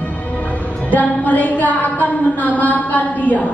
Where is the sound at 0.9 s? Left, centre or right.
Left.